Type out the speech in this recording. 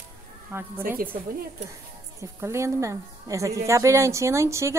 Olha que bonito. Isso aqui ficou bonito. Isso aqui ficou lindo mesmo. Essa aqui que é a brilhantina antiga.